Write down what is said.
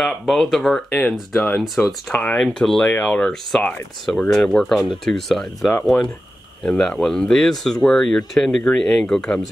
Got both of our ends done, so it's time to lay out our sides. So we're going to work on the two sides, that one and that one. This is where your 10-degree angle comes.